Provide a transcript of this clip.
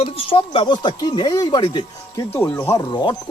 সব ব্যবস্থা কি নেই এই বাড়িতে, কিন্তু লোহার রড।